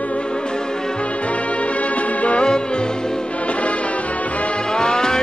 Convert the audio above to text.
The blues. I